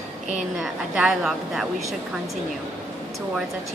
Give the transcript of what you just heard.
In a dialogue that we should continue towards achieving.